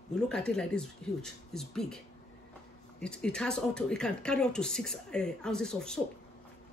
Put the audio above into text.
You look at it like this, huge. It's big. It can carry up to 6 ounces of soap.